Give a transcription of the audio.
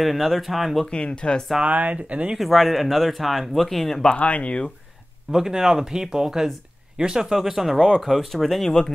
Another time looking to the side, and then you could ride it another time looking behind you, looking at all the people, because you're so focused on the roller coaster, but then you look